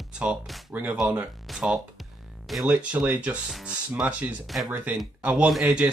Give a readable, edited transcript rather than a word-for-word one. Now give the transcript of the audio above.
top. Ring of Honor, top. He literally just smashes everything. I want AJ